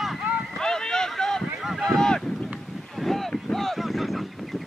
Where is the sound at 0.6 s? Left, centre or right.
Centre.